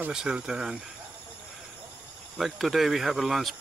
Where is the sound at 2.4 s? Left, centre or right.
Centre.